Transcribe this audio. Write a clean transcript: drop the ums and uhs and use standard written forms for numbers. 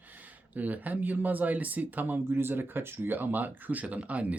Hem Yılmaz ailesi tamam Gülizar'ı kaçırıyor ama Kürşat'ın annesi